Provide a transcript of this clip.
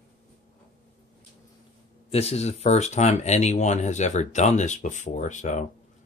This is the first time anyone has ever done this before, so.